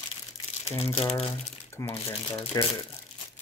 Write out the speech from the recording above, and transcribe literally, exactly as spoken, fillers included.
Gengar. Come on, Gengar, get it.